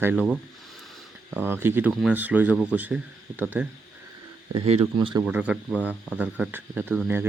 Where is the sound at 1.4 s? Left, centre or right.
Centre.